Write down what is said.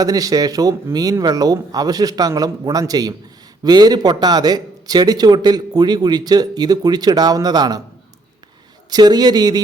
അതിനുശേഷവും മീൻ വെള്ളവും അവശിഷ്ടങ്ങളും ഗുണം ചെയ്യും. വേര് പൊട്ടാതെ ചെടിച്ചുവട്ടിൽ കുഴി കുഴിച്ച് ഇത് കുഴിച്ചിടാവുന്നതാണ്. ചെറിയ രീതിയിൽ.